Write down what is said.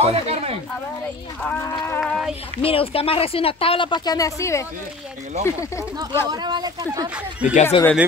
Ay, mire, usted amárrese una tabla para que ande así, ve. En el lomo. No, ahora vale 14. ¿Y qué hace delivery?